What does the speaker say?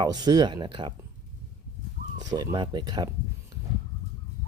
เสื้อนะครับ สวยมากเลยครับ